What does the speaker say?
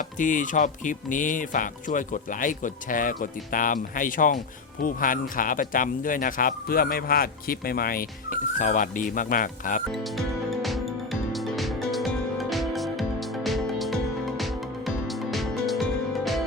ที่ชอบคลิปนี้ฝากช่วยกดไลค์กดแชร์ กดติดตามให้ช่องผู้พันขาประจำด้วยนะครับ เพื่อไม่พลาดคลิปใหม่ๆ สวัสดีมากๆครับ